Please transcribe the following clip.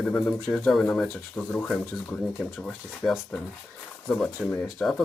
Kiedy będą przyjeżdżały na mecze, czy to z Ruchem, czy z Górnikiem, czy właśnie z Piastem. Zobaczymy jeszcze. A to